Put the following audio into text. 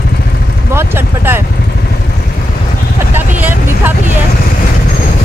बहुत चटपटा है, खट्टा भी है, मीठा भी है।